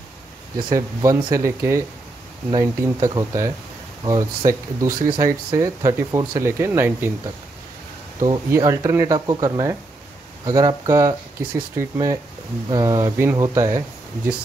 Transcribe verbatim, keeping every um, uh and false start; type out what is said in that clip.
जैसे वन से लेके नाइनटीन तक होता है और सेक दूसरी साइड से थर्टी फोर से लेके नाइनटीन तक। तो ये अल्टरनेट आपको करना है। अगर आपका किसी स्ट्रीट में विन होता है जिस।